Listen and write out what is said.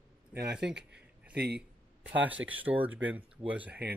And I think the plastic storage bin was handy.